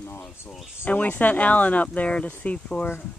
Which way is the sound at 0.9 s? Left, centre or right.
Left.